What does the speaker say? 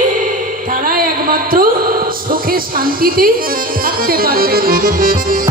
তারা একমাত্র সুখে শান্তিতে থাকতে পারবে।